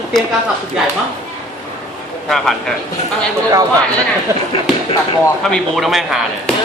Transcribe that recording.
เตรียมการสับศึกใหญ่มั้ง 5,000ฮะ อะไรกูว่าเลยนะ ตัดบอก ถ้ามีบูนะแม่งหาเลย